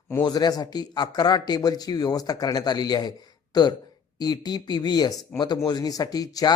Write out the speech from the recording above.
मोजण्यासाठी 11 टेबलची व्यवस्था करण्यात आलेली आहे, तर ETPBS मतमोजणीसाठी 4.